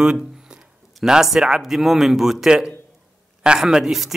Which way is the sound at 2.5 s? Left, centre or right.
Centre.